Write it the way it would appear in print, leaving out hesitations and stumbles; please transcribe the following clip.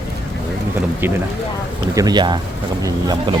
โอ้โหมีขนมจีนด้วยนะขนมจีนพัทยาแล้วก็มียำขนม